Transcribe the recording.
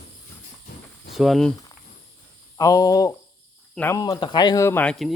ส่วน เอา น้ำมันตะไคร้เฮอหมากิน.